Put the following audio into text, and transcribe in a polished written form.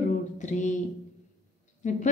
Root 3. இப்போ.